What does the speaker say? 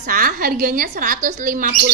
Harganya 150.